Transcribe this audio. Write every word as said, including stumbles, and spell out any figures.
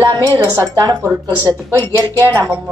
எல்லாமே இதில் சத்தான பொருட்கள் சேர்த்துக்கோ. இயற்கையாக நம்ம.